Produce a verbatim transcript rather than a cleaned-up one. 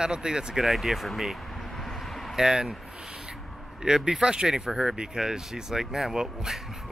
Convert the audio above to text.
I don't think that's a good idea for me. And it'd be frustrating for her because she's like, man, what,